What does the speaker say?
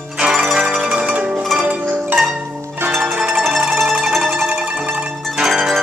(no speech)